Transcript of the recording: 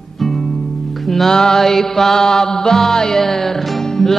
Knajpa Bajer.